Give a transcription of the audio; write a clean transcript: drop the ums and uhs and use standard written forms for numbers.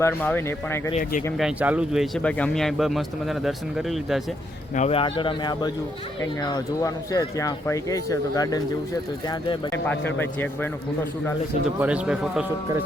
દરબારમાં આવીને એ પણ અહીં કરી શકીએ, કેમ કે અહીં ચાલુ જ હોય છે. બાકી અમે અહીં મસ્ત મજાના દર્શન કરી લીધા છે ને હવે આગળ અમે આ બાજુ કંઈક જોવાનું છે, ત્યાં ફઈ કહે છે તો ગાર્ડન જેવું છે તો ત્યાં જાય. બાકી પાછળ ભાઈ જેકભાઈનો ફોટોશૂટ હાલે છે, જો પરેશભાઈ ફોટોશૂટ કરે.